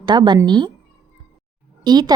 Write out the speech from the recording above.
ಬನ್ನಿ. ಈ.